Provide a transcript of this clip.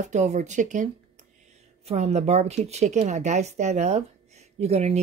Leftover chicken from the barbecue chicken. I diced that up. You're going to need